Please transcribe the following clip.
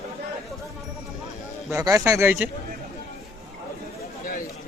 बरं, काय सांगत गाईचे?